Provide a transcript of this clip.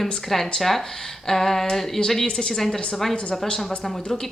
Skręcie. Jeżeli jesteście zainteresowani, to zapraszam Was na mój drugi